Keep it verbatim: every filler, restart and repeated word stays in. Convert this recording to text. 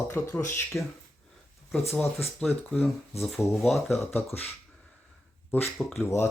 Завтра трошечки попрацювати з плиткою, зафугувати, а також пошпаклювати.